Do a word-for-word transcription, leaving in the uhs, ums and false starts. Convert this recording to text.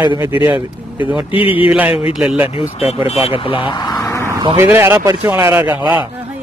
எதுவுமே தெரியாது. எதுவும் டிவி கிவிலாம் வீட்டுல இல்ல, நியூஸ் பேப்பர் பாக்கிறதுலாம். உங்க இதுல யாராவது படிச்சவங்களா யாரா இருக்காங்களா?